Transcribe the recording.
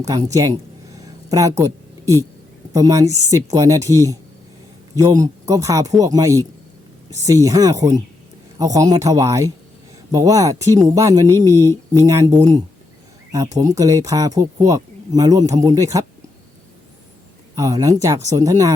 กลางแจ้ง ปรากฏอีกประมาณ10กว่านาที โยมก็พาพวกมาอีก 4-5 คน เอาของมาถวาย บอกว่าที่หมู่บ้านวันนี้มีงานบุญ ผมก็เลยพาพวกมาร่วมทำบุญด้วยครับ หลังจากสนทนา